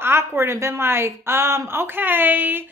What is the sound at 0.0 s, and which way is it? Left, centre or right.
A woman's voice, right.